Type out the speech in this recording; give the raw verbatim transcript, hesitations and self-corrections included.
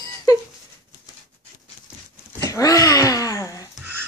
Rawr.